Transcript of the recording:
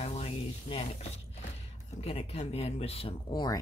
I want to use next. I'm going to come in with some orange.